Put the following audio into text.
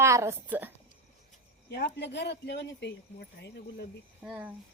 पारसच. या आपल्या घरातल्या म्हणे ते एक मोठा आहे ना गुलाबी. हा.